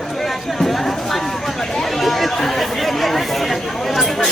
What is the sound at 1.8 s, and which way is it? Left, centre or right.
Chatter, centre.